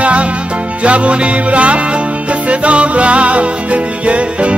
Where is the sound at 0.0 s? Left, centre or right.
Right.